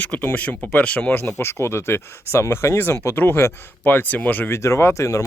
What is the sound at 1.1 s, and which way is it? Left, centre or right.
Speech, left.